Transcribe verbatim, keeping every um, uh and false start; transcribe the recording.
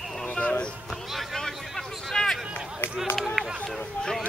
Offside. Everyone is offside.